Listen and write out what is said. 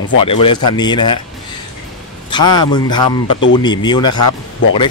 Ford Everest คันนี้นะฮะ ถ้ามึงทำประตูหนีบนิ้วนะครับ บอกได้